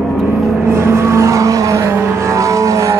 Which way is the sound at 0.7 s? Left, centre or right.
Right.